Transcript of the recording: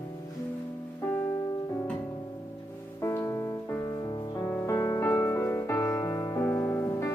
(no speech)